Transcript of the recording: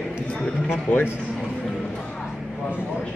Good putt, boys.